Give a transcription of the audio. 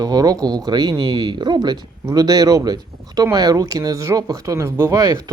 Року в Україні роблять, в людей роблять. Хто має руки не з жопи, хто не вбиває, хто.